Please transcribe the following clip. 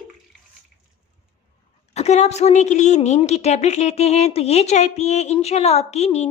अगर आप सोने के लिए नींद की टैबलेट लेते हैं तो ये चाय पिएं, इंशाल्लाह आपकी नींद।